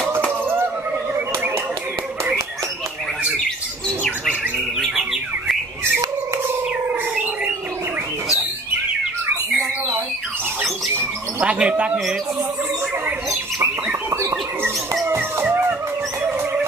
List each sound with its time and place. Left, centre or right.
11.4 s speech: centre
14.1 s bird: right
15.4 s music: right